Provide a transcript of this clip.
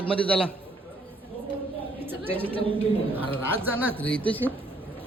मध्ये चला. अरे रात जाणार रे इथेशी.